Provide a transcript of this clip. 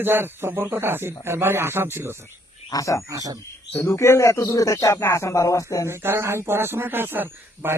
যার সম্পর্কটা আছে, তার বাড়ি আসাম ছিল স্যার। আসাম? আসাম। তো লোকেল এত দূরে থেকে আপনি আসাম ভালোবাসতেন? কারণ আমি পড়াশোনাটা স্যার।